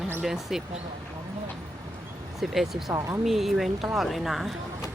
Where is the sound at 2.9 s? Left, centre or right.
Right.